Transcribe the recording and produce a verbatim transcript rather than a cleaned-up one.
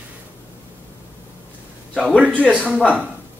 자, 월주의 상관.